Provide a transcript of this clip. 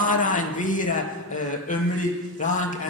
Bárány vére ömlik ránk.